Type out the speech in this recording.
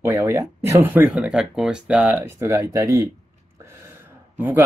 おやおやって思うような格好をした人がいたり、僕は。